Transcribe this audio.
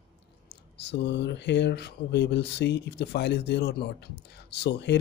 So here we will see if the file is there or not. So here